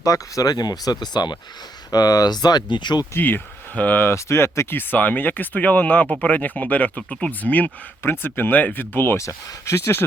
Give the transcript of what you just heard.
Так, в середньому все те саме. Задні чулки стоять такі самі, як і стояли на попередніх моделях, тобто тут змін, в принципі, не відбулося.